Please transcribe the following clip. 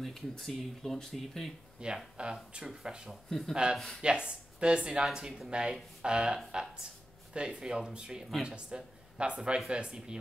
They can see you launch the EP. Yeah, true professional. Yes, Thursday 19th of May at 33 Oldham Street in Manchester. That's the very first EP.